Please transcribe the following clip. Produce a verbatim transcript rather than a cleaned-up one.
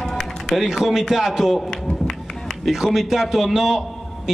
Per il comitato, il comitato no.